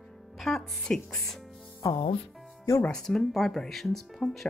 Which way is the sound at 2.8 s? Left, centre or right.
Centre.